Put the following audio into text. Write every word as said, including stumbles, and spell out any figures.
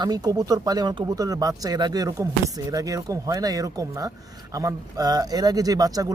আমি কবুতর পালি, আমার কবুতরের বাচ্চা এর আগে এরকম হয়েছে, এর আগে এরকম হয় না, এরকম না। আমার এর আগে যে বাচ্চাগুলো।